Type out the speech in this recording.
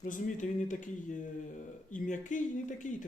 Розумієте, він не такий і м'який, і не такий.